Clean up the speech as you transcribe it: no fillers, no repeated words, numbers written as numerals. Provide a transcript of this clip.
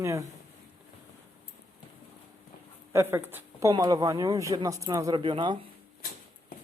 Nie. Efekt po malowaniu, już jedna strona zrobiona.